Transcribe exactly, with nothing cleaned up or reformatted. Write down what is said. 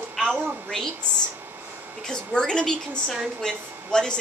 Our rates, because we're gonna be concerned with what is